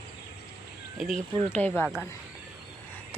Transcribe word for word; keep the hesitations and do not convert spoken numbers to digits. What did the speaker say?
এদিকে পুরোটাই বাগান। তো।